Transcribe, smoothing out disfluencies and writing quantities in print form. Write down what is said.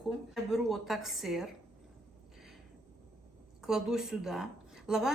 Я беру отак сир, кладу сюди. Лаваш.